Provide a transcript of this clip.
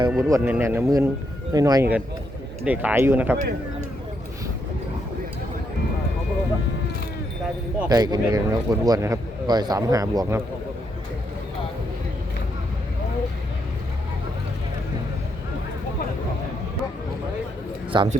อ้วนๆแน่นๆนะมื่นน้อยๆนี่ก็ได้ขายอยู่นะครับ ได้กันเลยนะอ้วนๆนะครับ135บวกนะครับ 30